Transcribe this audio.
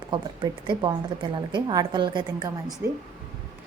కొబ్బరి పెడితే బాగుంటుంది పిల్లలకి, ఆడపిల్లలకైతే ఇంకా మంచిది.